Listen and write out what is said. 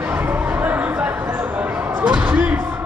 Let's go Chiefs!